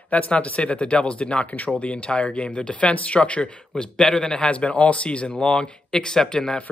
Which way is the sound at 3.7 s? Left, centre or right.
Left.